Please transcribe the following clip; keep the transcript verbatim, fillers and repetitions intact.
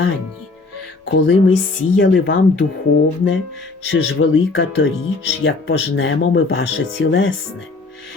Коли ми сіяли вам духовне, чи ж велика то річ, як пожнемо ми ваше тілесне?